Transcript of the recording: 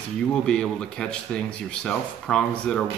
You will be able to catch things yourself, prongs that are